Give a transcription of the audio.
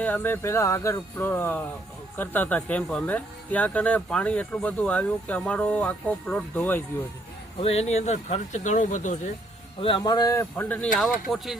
અમે પહેલાં આગળ કરતા હતા કેમ્પ. અમે ત્યાં કને પાણી એટલું બધું આવ્યું કે અમારો આખો પ્લોટ ધોવાઈ ગયો છે. હવે એની અંદર ખર્ચ ઘણો બધો છે. હવે અમારે ફંડની આવક ઓછી.